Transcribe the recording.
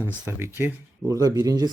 Tabii ki. Burada birinci.